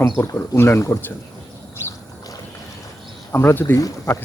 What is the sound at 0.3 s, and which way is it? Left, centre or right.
Speech, left.